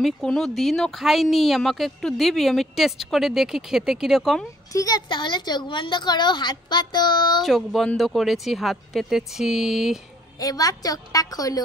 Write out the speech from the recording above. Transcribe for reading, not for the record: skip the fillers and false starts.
আমি কোনো দিনও খাইনি, আমাকে একটু দিবি? আমি টেস্ট করে দেখি খেতে কিরকম। ঠিক আছে, তাহলে চোখ বন্ধ করো, হাত পাতো। চোখ বন্ধ করেছি, হাত পেতেছি। এবার চোখটা খোলো।